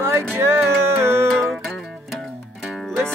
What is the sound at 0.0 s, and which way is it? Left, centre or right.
Music, right.